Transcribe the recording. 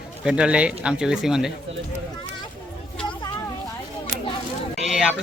भेटले आमच्या VC मध्ये. हे आपलं.